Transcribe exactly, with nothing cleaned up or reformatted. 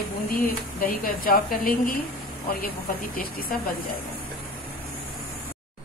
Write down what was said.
बूंदी दही को एब्जॉर्ब कर लेंगी और ये बहुत ही टेस्टी सा बन जाएगा।